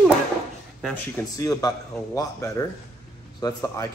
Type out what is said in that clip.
Now she can see about a lot better. So that's the eye.